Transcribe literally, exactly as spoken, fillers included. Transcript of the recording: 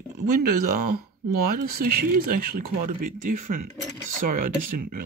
Windows are lighter, so she is actually quite a bit different. Sorry, I just didn't really.